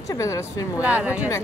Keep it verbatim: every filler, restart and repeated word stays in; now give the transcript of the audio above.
Ciebie teraz filmuję. Klara, Zobaczymy, jak.